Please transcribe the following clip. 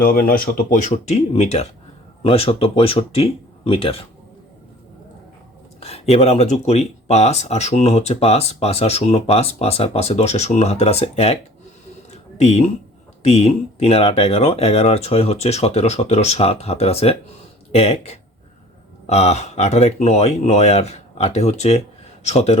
হবে 965 metre, 965 metre. এবার আমরা যোগ করি, 5 আর 0 হচ্ছে 5, 5 আর 0 5, 5 আর 5-এ 10-এ 0 হাতের আছে 1, 3 3 3 আর 8 11, 11 আর 6 হচ্ছে 17, 17 7 হাতের আছে 1, 8 আর 1 9, 9 আর 8 হচ্ছে 17।